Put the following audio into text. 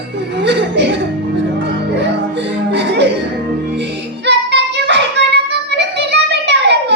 स्वतःची बायको नको म्हणून तिला भेटवलं.